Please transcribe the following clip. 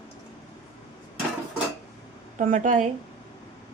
Tomato आहे.